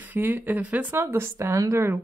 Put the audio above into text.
If it's not the standard